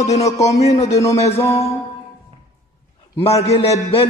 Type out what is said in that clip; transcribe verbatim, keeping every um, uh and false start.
De nos communes, de nos maisons, malgré les belles